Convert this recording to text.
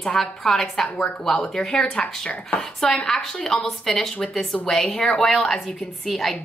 To have products that work well with your hair texture. So I'm actually almost finished with this Ouai hair oil. As you can see, I